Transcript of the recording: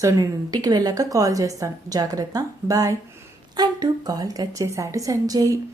So నేను ఇంటికి వెళ్ళాక కాల్ చేస్తాను, జాగ్రత్త, బాయ్ అంటూ కాల్ కట్ చేశాడు సంజయ్.